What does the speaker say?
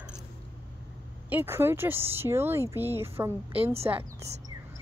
It could just sheerly be from insects.